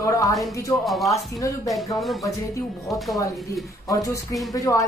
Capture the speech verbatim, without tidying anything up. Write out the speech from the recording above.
और आर्यन की जो आवाज थी ना जो बैकग्राउंड में बज रही थी वो बहुत कमाल की थी। और जो स्क्रीन पे जो।